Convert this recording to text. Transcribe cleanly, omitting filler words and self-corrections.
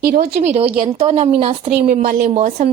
ఈరోజు మీరు ఎంతో నమ్మిన స్త్రీ మిమ్మల్ని మోసం